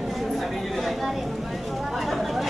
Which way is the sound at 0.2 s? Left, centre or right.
Centre.